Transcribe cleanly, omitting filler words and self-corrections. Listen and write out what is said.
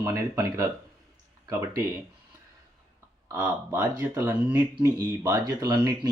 అనేది పనికిరాదు. కాబట్టి ఈ బాధ్యతలన్నింటినీ.